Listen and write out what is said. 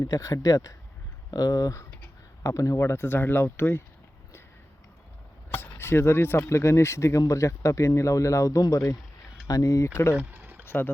त्या खड्ड्यात आपण हे वडाचं झाड लावतोय. शेजारीच आपलं गणेश दिगंबर जगताप यांनी लावलेला औदुंबर आहे आणि इकडं साधारण.